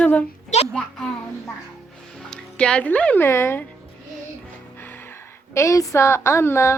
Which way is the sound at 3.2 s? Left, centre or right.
Left.